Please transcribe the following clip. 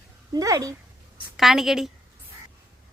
എന്തുവാടി? കാണിക്കടി.